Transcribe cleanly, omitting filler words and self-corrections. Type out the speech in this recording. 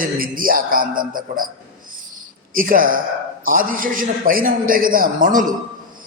ఆ కాంతంతా కూడా. ఇక ఆదిశేషుని పైన ఉంటాయి కదా మణులు.